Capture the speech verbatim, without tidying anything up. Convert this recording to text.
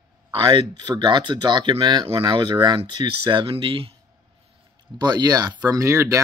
I forgot to document when I was around two seventy. But yeah, from here down.